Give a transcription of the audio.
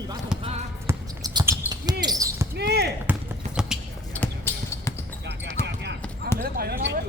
นี่ นี่ ยากยากยากยาก เอาเลยต่อยแล้ว